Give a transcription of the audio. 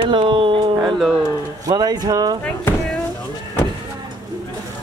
Hello. Hello. बधाई छ। Thank you.